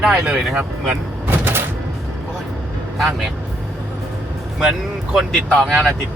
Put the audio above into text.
ได้เลยนะครับ เหมือน โอ้ย ตั้งไหม เหมือนคนติดต่องานอะติด